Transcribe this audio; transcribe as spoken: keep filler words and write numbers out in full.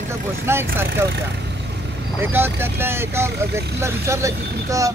त्यांच्या घोषणा एकसारख्या होत्या. एका त्यातल्या एका व्यक्तीला विचारलं की तुमचा.